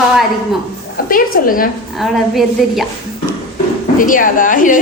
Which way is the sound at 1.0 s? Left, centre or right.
Left.